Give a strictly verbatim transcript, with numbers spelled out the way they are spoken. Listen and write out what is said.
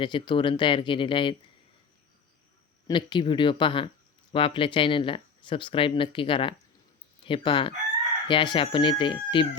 त्याचे तोरण तयार केलेले आहेत. नक्की व्हिडिओ पहा व आपल्या चॅनलला सबस्क्राईब नक्की करा. हे पहा, हे असे आपण येथे टीप.